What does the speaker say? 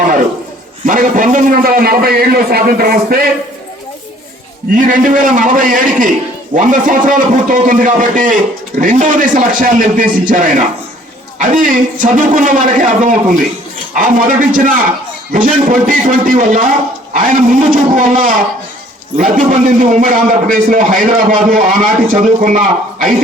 ఉన్నారు. మనకు 1947లో స్వాతంత్రం వస్తే ఈ 2047కి 100 సంవత్సరాలు పూర్తవుతుంది కాబట్టి రెండవ దశ లక్ష్యాలు నిర్దేశించారు ఆయన. అది చదువుకున్న వాళ్ళకి అర్థమవుతుంది. ఆ మొదటిచ్చిన విజన్ 2020 వల్ల, ఆయన ముందు చూపు వల్ల లబ్ధి పొందింది ఉమ్మడి ఆంధ్రప్రదేశ్ లో హైదరాబాదు. ఆనాటి చదువుకున్న IT.